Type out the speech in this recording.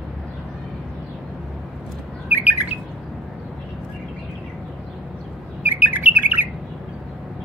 (no speech)